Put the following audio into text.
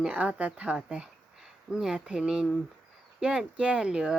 Au ta thỏ té. ꞌNhá thế ꞌnị, ꞌdọn ꞌchẹ liu.